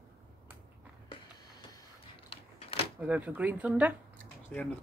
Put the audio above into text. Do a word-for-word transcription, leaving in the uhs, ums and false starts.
We're going for Green Thunder. That's the end of the